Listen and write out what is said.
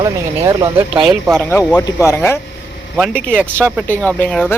நீங்கள் நேரில் வந்து ட்ரையல் பாருங்கள், ஓட்டி பாருங்கள். வண்டிக்கு எக்ஸ்ட்ரா ஃபிட்டிங் அப்படிங்கிறது.